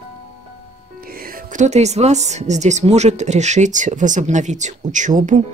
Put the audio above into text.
Кто-то из вас здесь может решить возобновить учебу.